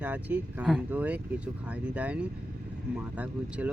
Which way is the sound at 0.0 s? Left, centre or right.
Centre.